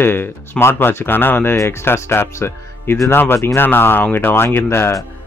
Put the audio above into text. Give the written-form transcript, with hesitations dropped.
Smart வாட்சுக்கான வந்து extra stops. இதுதான் பார்த்தீங்கன்னா நான் அவங்ககிட்ட வாங்கியிருந்த.